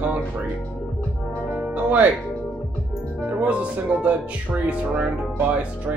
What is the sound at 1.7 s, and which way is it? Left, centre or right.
Music, right.